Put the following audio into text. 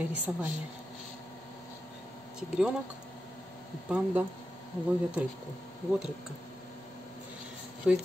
Рисование. Тигренок и панда ловят рыбку. Вот рыбка. То есть.